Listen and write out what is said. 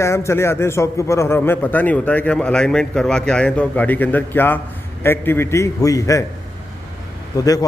हम चले आते हैं शॉप के ऊपर और हमें पता नहीं होता है कि हम अलाइनमेंट करवा के आए हैं तो गाड़ी के अंदर क्या एक्टिविटी हुई है। तो देखो।